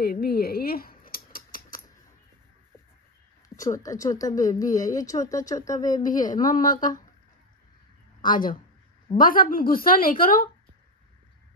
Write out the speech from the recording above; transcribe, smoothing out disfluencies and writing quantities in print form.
Baby है ये, छोटा छोटा बेबी है ये, छोटा छोटा बेबी है मम्मा का। आ जाओ बस, अब गुस्सा नहीं करो।